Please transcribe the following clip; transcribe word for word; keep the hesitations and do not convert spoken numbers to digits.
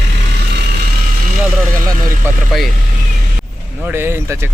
Single ರೋಡ್ಗೆಲ್ಲ ನೂರ ಇಪ್ಪತ್ತು ರೂಪಾಯಿ. ನೋಡಿ, ಇಂಥ ಚೆಕ್.